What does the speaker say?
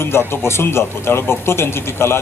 जातो, बसून जातो, त्यावेळी बघतो त्यांची ती कला.